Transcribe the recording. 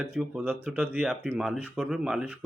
জাতীয় পদার্থটা দিয়ে আপনি মালিশ করবেন। মালিশ।